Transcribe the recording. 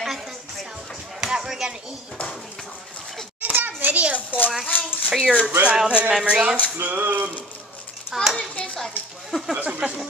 I think so. That we're gonna eat. What is that video for? Are your childhood memories? How does it taste like? That's gonna be some.